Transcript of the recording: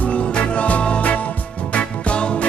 Hurraa.